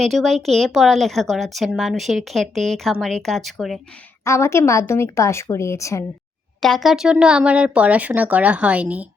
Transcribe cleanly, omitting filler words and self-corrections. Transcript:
মেজো ভাইকে পড়ালেখা করাচ্ছেন মানুষের খেতে খামারে কাজ করে। আমাকে মাধ্যমিক পাশ করিয়েছেন। টাকার জন্য আমার আর পড়াশোনা করা হয়নি।